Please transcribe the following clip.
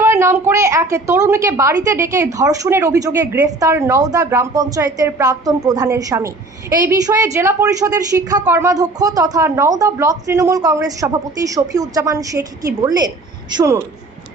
নাম করে এক তরুণীকে বাড়িতে ডেকে ধর্ষণের অভিযোগে গ্রেফতার নওদা গ্রাম পঞ্চায়েতের প্রাক্তন প্রধানের স্বামী। এই বিষয়ে জেলা পরিষদের শিক্ষা কর্মাধ্যক্ষ তথা নওদা ব্লক তৃণমূল কংগ্রেস সভাপতি শফিউজ্জামান শেখ কি বললেন শুনুন।